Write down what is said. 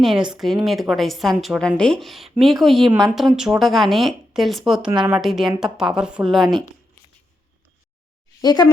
నేను స్క్రీన్ మీద కూడా ఇస్తాను చూడండి. మీకు ఈ మంత్రం చూడగానే తెలిసిపోతుంది అనమాట ఇది ఎంత పవర్ఫుల్ అని. ఇక.